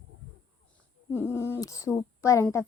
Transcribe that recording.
Super అంటే.